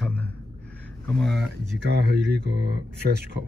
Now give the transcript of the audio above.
啊。咁啊，而家去呢個 Fresco。